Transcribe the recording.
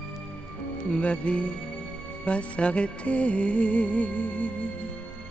Ma vie va s'arrêter.